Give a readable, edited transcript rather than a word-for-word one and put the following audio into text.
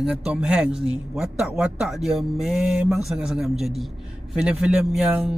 Dengan Tom Hanks ni, watak-watak dia memang sangat-sangat menjadi. Filem-filem yang